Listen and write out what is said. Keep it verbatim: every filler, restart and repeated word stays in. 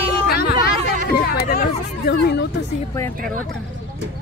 Después de los dos minutos sí se puede entrar otra.